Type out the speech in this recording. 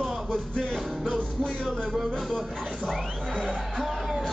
Was dead, no squeal, and remember, it's all.